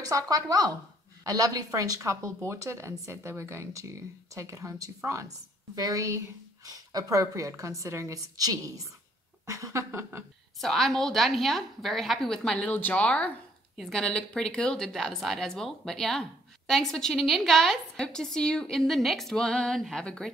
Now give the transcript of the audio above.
Works out quite well. A lovely French couple bought it and said they were going to take it home to France. Very appropriate considering it's cheese. So I'm all done here. Very happy with my little jar. He's gonna look pretty cool. Did the other side as well. But yeah. Thanks for tuning in, guys. Hope to see you in the next one. Have a great